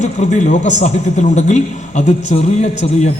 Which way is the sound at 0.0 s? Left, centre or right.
Left.